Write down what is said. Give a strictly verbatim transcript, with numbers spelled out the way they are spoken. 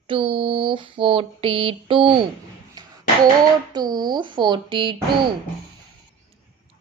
two forty two, four two forty two.